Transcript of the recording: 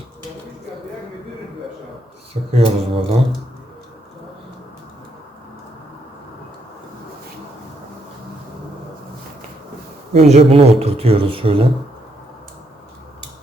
Sıkıyoruz buradan. Önce bunu oturtuyoruz şöyle.